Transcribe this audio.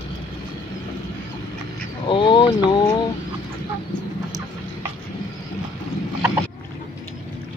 Oh no.